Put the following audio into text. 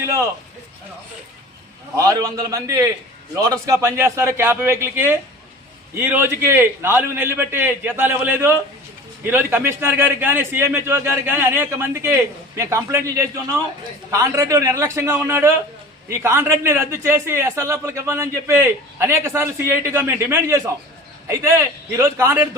600 మంది లోడర్స్ గా పనిచేస్తారు క్యాప్ వెహికల్ కి. ఈ రోజుకి 4 నెలలు బట్టి జీతాలు ఇవ్వలేదు. ఈ రోజు కమిషనర్ గారికి కానీ సిఎంహెచ్ఓ గారికి కానీ అనేక మందికి మేము కంప్లైంట్లు చేస్తున్నాం. కాంట్రాక్ట్ నిర్లక్ష్యంగా ఉన్నాడు. ఈ కాంట్రాక్ట్ ని రద్దు చేసి ఎస్ఎల్ఎఫ్లకు ఇవ్వాలని చెప్పి అనేక సార్లు సిఐటియుగా మేము డిమాండ్ చేసాం. అయితే ఈ రోజు కాంట్రాక్ట్.